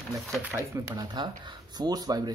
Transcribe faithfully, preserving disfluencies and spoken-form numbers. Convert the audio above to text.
Lecture five में पढ़ा था फोर्स वाइब्रेशन।